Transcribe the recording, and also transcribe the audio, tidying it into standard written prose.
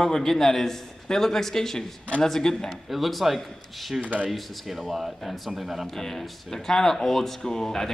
What we're getting at is they look like skate shoes, and that's a good thing. It looks like shoes that I used to skate a lot and something that I'm kind of used to. They're kind of old school. I think